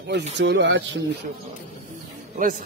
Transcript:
وجبتوا له عاد شنو نشوف. الله يسخر.